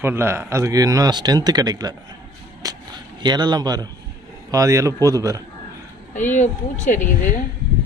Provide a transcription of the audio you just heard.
போடல, அதுக்கு இன்னும் ஸ்ட்ரென்த்து கிடைக்கல. இலைலாம் பாரு, பாதி இலை போகுது பாரு. ஐயோ பூச்சி அடிக்குது.